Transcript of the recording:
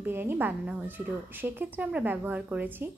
বিরিয়ানি বানানো হয়েছিল। সেক্ষেত্রে আমরা ব্যবহার করেছি।